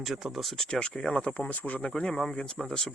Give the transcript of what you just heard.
Będzie to dosyć ciężkie. Ja na to pomysłu żadnego nie mam, więc będę sobie